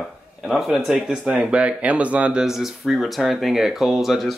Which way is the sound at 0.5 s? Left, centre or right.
Centre.